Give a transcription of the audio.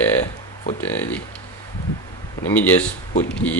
Fortunately, let me just put the